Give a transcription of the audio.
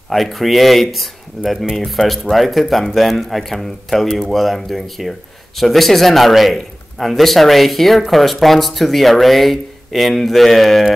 I create, let me first write it and then I can tell you what I'm doing here. So this is an array, and this array here corresponds to the array in the